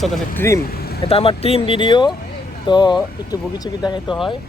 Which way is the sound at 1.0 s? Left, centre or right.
Left.